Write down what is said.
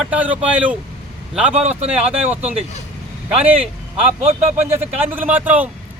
కోట్లాది రూపాయలు లాభాలు వస్తున్నాయి, ఆదాయం వస్తుంది. కానీ ఆ పోర్టులో పనిచేసే కార్మికులు మాత్రం